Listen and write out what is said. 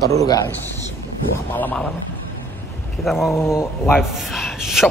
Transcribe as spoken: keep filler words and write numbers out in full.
Ntar dulu guys. Wah, malam-malam kita mau live shop.